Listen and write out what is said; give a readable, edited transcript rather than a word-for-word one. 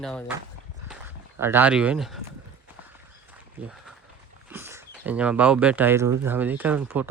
ના હોય, આ ઢારી હોય ને. જો. અહીંયા બાવ બેઠા હીરું હવે દેખાય ને ફોટો.